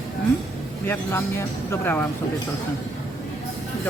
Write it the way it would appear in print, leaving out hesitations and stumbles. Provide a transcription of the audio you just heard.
Jak dla mnie dobrałam sobie sosy.